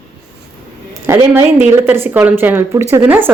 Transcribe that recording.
அதே மாதிரி இந்த இல்லத்தரசி கோலம் சேனல் பிடிச்சதுன்னா.